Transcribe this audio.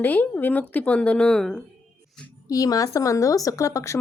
విముక్తి పొందును. ఈ మాసమందు శుక్లపక్ష.